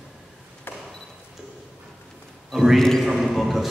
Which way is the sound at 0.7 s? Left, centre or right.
Left.